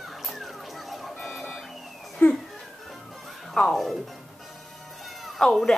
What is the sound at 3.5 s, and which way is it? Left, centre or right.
Speech, centre.